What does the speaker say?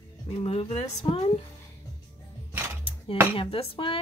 Let me move this one. And you have this one.